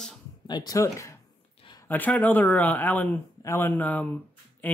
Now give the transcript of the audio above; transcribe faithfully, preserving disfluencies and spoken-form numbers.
I took, I tried other uh, Allen, Allen um,